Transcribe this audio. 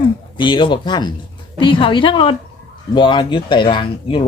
ตีก็บอกท่าน ตีเขาอยู่ทั้งรถ บ่อยู่ใต้รางอยู่